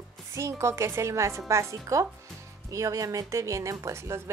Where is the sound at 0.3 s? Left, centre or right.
Right.